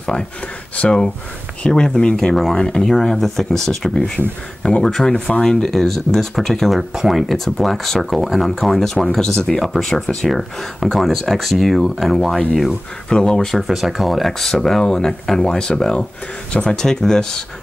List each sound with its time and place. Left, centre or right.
0.7 s speech: centre
5.8 s speech: centre
6.8 s speech: centre
13.1 s speech: centre
13.6 s speech: centre
14.4 s speech: centre